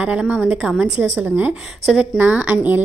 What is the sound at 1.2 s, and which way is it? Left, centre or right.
Speech, right.